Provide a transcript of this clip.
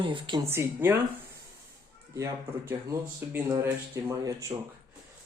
І в кінці дня я протягнув собі нарешті маячок.